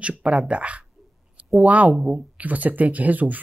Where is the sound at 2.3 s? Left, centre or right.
Right.